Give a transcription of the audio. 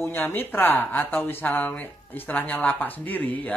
Punya mitra atau istilahnya lapak sendiri ya.